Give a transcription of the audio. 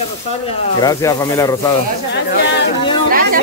Gracias, familia Rosado. Gracias.